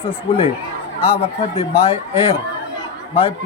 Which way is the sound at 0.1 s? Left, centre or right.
Left.